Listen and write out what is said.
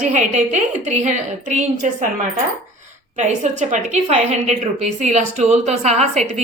Height అయితే 3 inches అనమాట. Price వచ్చేపటికి 500 rupees. ఇలా స్టూల్తో సహా సెట్.